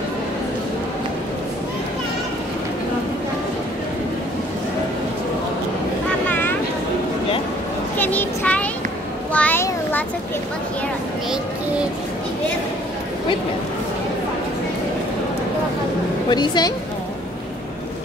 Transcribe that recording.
Mama? Yeah? Can you tell why lots of people here are naked? Wait a minute. What are you saying?